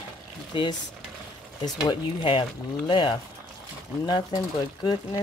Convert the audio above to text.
This is what you have left. Nothing but goodness.